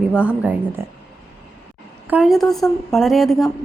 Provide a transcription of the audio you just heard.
വിവാഹം കഴിഞ്ഞത്. കഴിഞ്ഞ ദിവസം വളരെയധികം